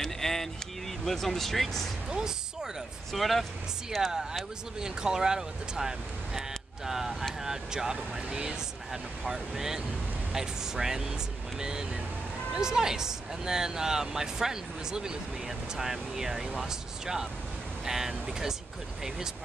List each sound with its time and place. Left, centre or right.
0.0 s vehicle: centre
1.0 s speech: centre
2.0 s music: centre
3.1 s speech: centre
4.1 s speech: centre
9.2 s speech: centre